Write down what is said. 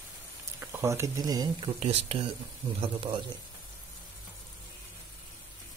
খোয়া ক্ষীর দিলে একটু টেস্ট ভালো পাওয়া যায়।